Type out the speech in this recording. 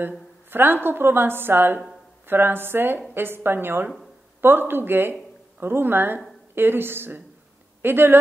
Francoprovençal, français, espagnol, portugais, roumain et russe, et de